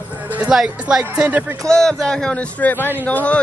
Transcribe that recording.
It's like 10 different clubs out here on the strip. I ain't even gonna hold.